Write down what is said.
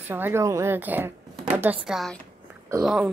So I don't really care. I'll just die alone.